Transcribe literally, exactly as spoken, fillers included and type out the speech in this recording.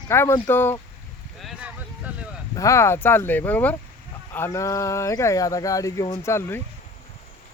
काय म्हणतो? हा, चाललंय बरोबर. आणि हे काय, आता गाडी घेऊन चाललोय.